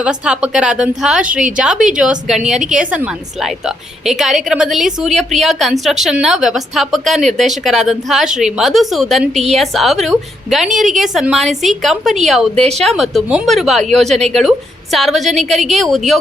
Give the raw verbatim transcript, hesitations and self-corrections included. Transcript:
ವ್ಯವಸ್ಥಾಪಕರಾದಂತಹ Shri Jabi Jose ಗಣ್ಯರಿಗೆ ಸನ್ಮಾನಿಸಲಾಯಿತು. ಈ ಕಾರ್ಯಕ್ರಮದಲ್ಲಿ ಸೂರ್ಯಪ್ರಿಯ ಕನ್ಸ್ಟ್ರಕ್ಷನ್ನ ವ್ಯವಸ್ಥಾಪಕ ನಿರ್ದೇಶಕರಾದಂತಹ ಶ್ರೀ ಮಧುಸೂದನ್ ಟಿಎಸ್ ಅವರು ಗಣ್ಯರಿಗೆ ಸನ್ಮಾನಿಸಿ, ಕಂಪನಿಯ ಉದ್ದೇಶ ಮತ್ತು ಮುಂಬರುವ ಯೋಜನೆಗಳು, ಸಾರ್ವಜನಿಕರಿಗೆ ಉದ್ಯೋಗ.